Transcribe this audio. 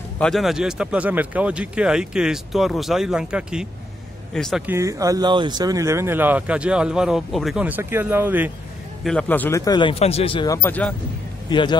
Vayan allí a esta plaza de mercado allí que hay, que es toda rosada y blanca aquí. Está aquí al lado del 7-Eleven de la calle Álvaro Obregón. Está aquí al lado de la plazoleta de la infancia y se van para allá y allá.